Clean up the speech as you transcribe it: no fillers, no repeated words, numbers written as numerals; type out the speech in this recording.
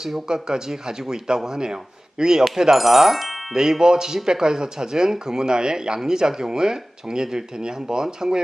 효과까지 가지고 있다고 하네요. 여기 옆에다가 네이버 지식백과에서 찾은 금은화의 약리작용을 정리해 드릴 테니 한번 참고해.